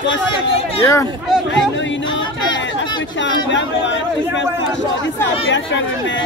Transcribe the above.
Yeah. I know, Africa, we have our different culture. These are Biafra women.